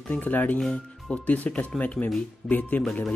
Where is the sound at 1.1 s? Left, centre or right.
Left.